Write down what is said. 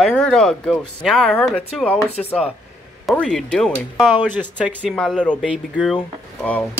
I heard a ghost. Yeah, I heard it too. I was just, what were you doing? I was just texting my little baby girl. Oh.